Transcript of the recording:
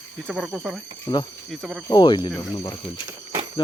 ഈച്ച പറക്കോ സാറേ? എന്താ? ഈച്ച പറക്കോ? ഓ, ഇല്ലില്ല, ഒന്നും പറക്കില്ല.